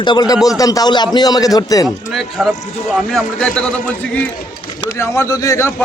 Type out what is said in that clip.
উল্টাপাল্টা বলতাম তাহলে আপনিও আমাকে ধরতেন। আপনি খারাপ কিছু, আমি আপনাকে একটা কথা বলছি কি, যদি আমার যদি এখানে।